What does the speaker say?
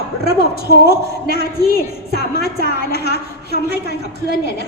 ระบบโช้คนะคะที่สามารถจะนะคะทำให้การขับเคลื่อนเนี่ยนะคะ